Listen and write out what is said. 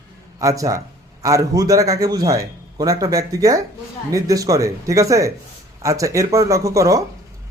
আচ্ছা, আর হু দ্বারা কাকে বোঝায়? কোন একটা ব্যক্তিকে নির্দেশ করে, ঠিক আছে? আচ্ছা, এরপর লক্ষ্য করো।